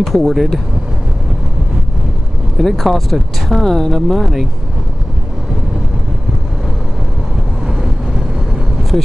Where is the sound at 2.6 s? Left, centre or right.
Centre.